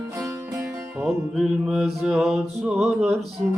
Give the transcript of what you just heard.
Hal bilmeze hal sorarsın.